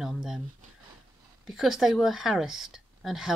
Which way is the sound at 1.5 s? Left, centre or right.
Centre.